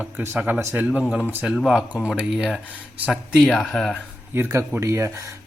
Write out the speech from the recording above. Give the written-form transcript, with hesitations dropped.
சகல செல்வங்களும் செல்வாக்கும் உடைய சக்தியாக இருக்கக்கூடிய.